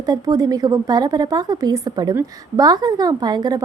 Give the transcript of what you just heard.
தற்போது மிகவும் பரபரப்பாக பேசப்படும் பாகல்காம் பயங்கரவாத